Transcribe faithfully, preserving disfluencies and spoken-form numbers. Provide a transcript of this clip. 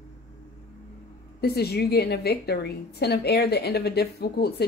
This is you getting a victory. Ten of Air, the end of a difficult situation.